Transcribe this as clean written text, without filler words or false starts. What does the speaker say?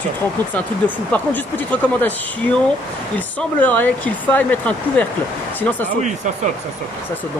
Tu te rends compte, c'est un truc de fou. Par contre, juste petite recommandation, il semblerait qu'il faille mettre un couvercle, sinon ça saute. Ah oui, ça saute, ça saute. Ça saute.